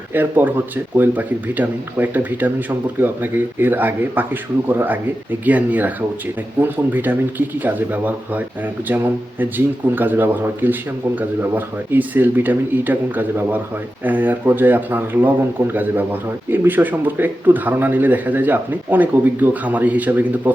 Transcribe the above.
এরপর হচ্ছে কোয়েল পাখির ভিটামিন। কয়েকটা ভিটামিন সম্পর্কেও আপনাকে এর আগে পাখি শুরু করার আগে জ্ঞান নিয়ে রাখা উচিত। কোন কোন ভিটামিন কি কি কাজে ব্যবহার হয়, যেমন জিঙ্ক কোন কাজে ব্যবহার হয়, ক্যালসিয়াম কোন কাজে ব্যবহার হয়, ই সেল ভিটামিন ইটা কোন কাজে ব্যবহার হয়, এরপর যায় আপনার লবণ কোন কাজে ব্যবহার হয়। এই বিষয় সম্পর্কে একটু ধারণা নিলে দেখা যায় যে আপনি অনেক অভিজ্ঞ খামারি হিসাবে কিন্তু।